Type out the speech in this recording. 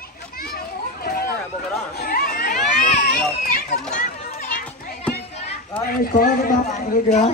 Đây, có cái ba bạn kia kìa.